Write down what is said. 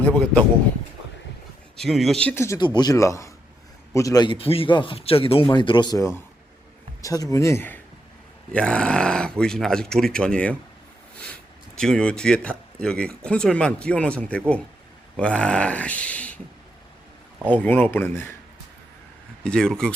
해보겠다고. 지금 이거 시트지도 모질라. 이게 부위가 갑자기 너무 많이 늘었어요. 차주분이, 야, 보이시나? 아직 조립 전이에요. 지금 요 뒤에 다 여기 콘솔만 끼워 놓은 상태고, 와, 씨, 어우, 욕 나올 뻔했네. 이제 이렇게.